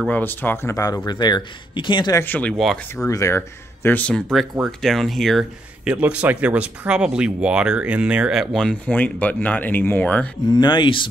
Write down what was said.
I was talking about over there. You can't actually walk through there. There's some brickwork down here. It looks like there was probably water in there at one point, but not anymore. Nice.